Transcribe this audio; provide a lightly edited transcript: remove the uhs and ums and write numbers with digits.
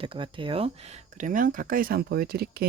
될 것 같아요. 그러면 가까이서 한번 보여드릴게요.